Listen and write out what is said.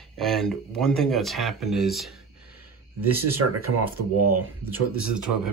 And one thing that's happened is this is starting to come off the wall. This is the toilet paper.